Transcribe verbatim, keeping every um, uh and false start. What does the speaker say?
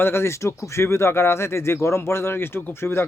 আমাদের কাছে স্টক খুব সীমিত আকারে আছে, যে গরম পড়ে দর্শক স্টক খুব সীমিত।